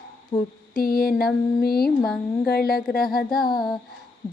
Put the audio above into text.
ಪುಟ್ಟಿಯೆ ನಮ್ಮೀ ಮಂಗಳ ಗ್ರಹದ.